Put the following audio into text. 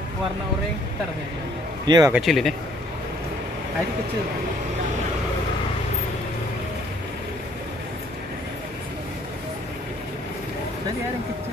Warna oranye gitar saya. Ini agak kecil ini. Nah, ini kecil. Tadi ada yang kecil.